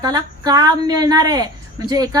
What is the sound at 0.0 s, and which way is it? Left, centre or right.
Speech, centre.